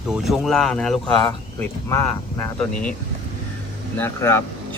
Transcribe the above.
ดูช่วงล่างนะลูกค้ากริบมากนะตัวนี้ นะครับ